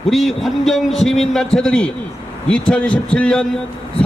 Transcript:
우리 환경시민단체들이 2017년